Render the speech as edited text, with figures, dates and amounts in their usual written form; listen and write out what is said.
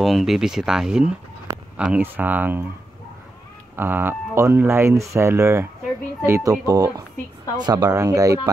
Bibisitahin ang isang online seller dito po sa Barangay.